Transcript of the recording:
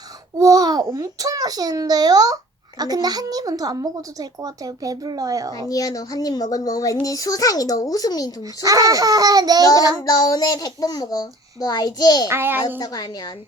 와, 엄청 맛있는데요? 아, 근데 한 입은 더 안 먹어도 될 것 같아요. 배불러요. 아니야, 너 한 입 먹어. 너 왠지 수상해. 너 웃음이 좀 수상해. 아, 네, 그럼. 너 오늘 100번 먹어. 너 알지? 아니, 아니. 맛없다고 하면.